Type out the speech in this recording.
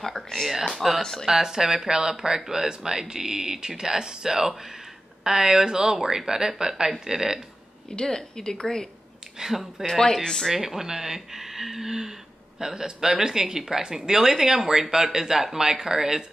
Parks. Yeah, honestly. The last time I parallel parked was my G2 test, so I was a little worried about it, but I did it. You did it. You did great. Hopefully I do great when I have the test. But I'm just gonna keep practicing. The only thing I'm worried about is that my car is